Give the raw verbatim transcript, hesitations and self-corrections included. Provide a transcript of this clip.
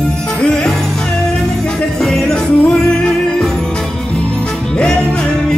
Es más grande que este cielo azul, es más.